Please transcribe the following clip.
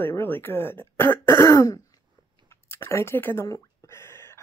Really, really good. I take in the.